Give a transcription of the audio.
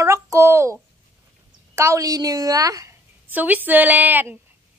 ร็อกโก เกาหลีเหนือ สวิตเซอร์แลนด์